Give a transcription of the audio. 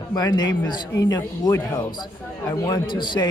My name is Enoch Woodhouse. I want to say